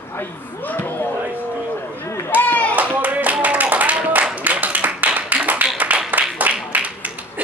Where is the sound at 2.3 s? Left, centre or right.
Left.